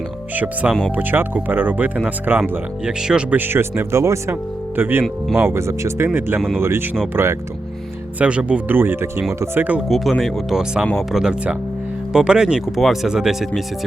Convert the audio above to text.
Щоб з самого початку переробити на скрамблера. Якщо ж би щось не вдалося, то він мав би запчастини для минулорічного проекту. Це вже був другий такий мотоцикл, куплений у того самого продавця. Попередній купувався за 10 місяців.